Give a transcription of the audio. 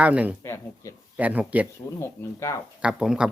91 867 867 0619 ครับผมขอบ